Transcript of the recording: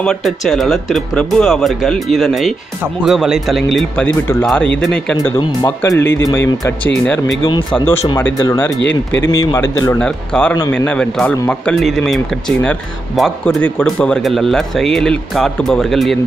மாவட்ட செயலாளர் திரு பிரபு அவர்கள் இதனை சமூக வலைத்தளங்களில் பதிவிட்டுள்ளார். இதனை கண்டதும் மக்கள் நீதி மய்யம் கட்சியினர் மிகவும் சந்தோஷம் அடைந்துள்ளனர், ஏன் பெருமையும் அடைந்துள்ளனர். காரணம் என்னவென்றால் மக்கள் நீதி மய்யம் கட்சியினர் வாக்குறுதி கொடுப்பவர்கள் அல்ல, செயலில் காட்டுபவர்கள்.